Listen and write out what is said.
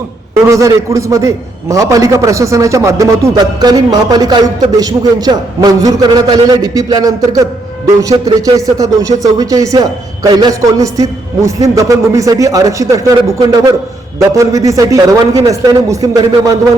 2019 मध्ये महापालिका प्रशासनाच्या माध्यमातून तत्कालीन महापालिका आयुक्त देशमुख यांच्या मंजूर करण्यात आलेल्या डीपी प्लॅन अंतर्गत 243 तथा 244 या कैलास कॉलनी स्थित मुस्लिम दफनभूमीसाठी आरक्षित असणाऱ्या भूखंडावर दफनविधीसाठी परवानगी नसल्याने मुस्लिम धर्मीय बांधवांना.